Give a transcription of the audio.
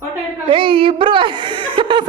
ಏ, ಇಬ್ರು.